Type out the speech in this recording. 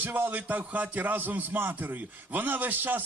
Виживали так в хаті разом з матерою. Вона весь час.